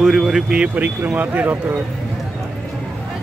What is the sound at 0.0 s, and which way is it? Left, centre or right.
Speech, centre.